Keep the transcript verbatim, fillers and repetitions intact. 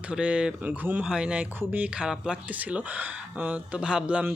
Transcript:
ধরে ঘুম হয় নাই, খুবই খারাপ লাগতেছিল। তো ভাবলাম।